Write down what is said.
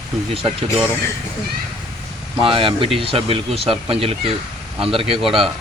కొంచెం సత్య దూరం. మా ఎంపీటీసీ సభ్యులకు, సర్పంచులకు అందరికీ కూడా.